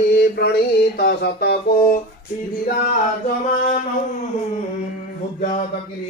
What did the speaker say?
प्रणीत शतकोटि विराजमानं। मुद्यत।